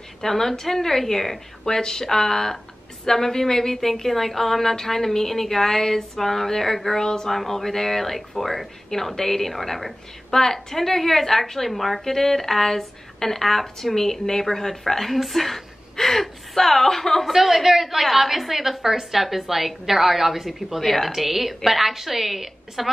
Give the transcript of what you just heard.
Download Tinder here, which some of you may be thinking like, oh, I'm not trying to meet any guys while I'm over there, or girls while I'm over there, like for, you know, dating or whatever. But Tinder here is actually marketed as an app to meet neighborhood friends. So there's like, obviously the first step is like, there are obviously people there to date, but actually some